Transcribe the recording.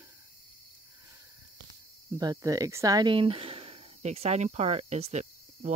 But the exciting part is that